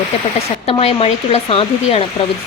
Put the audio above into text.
ഒറ്റപ്പെട്ട ശക്തമായ മഴയ്ക്കുള്ള സാധ്യതയാണ് പ്രവചിച്ചത്.